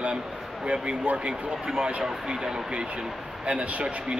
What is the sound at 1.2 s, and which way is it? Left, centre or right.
Speech, right.